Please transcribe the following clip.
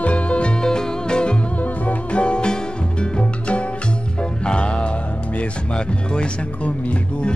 A mesma coisa comigo.